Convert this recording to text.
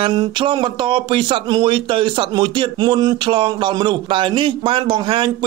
នឆ្លងបន្តពីសត្វមួយទៅសត្វមួយទៀតមុនឆ្លងដល់មនុស្ស ដែលនេះបានបង្ហាញ។